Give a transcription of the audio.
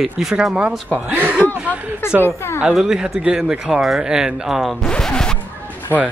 You forgot Marble Squad. No, how can you forget that? I literally had to get in the car and what?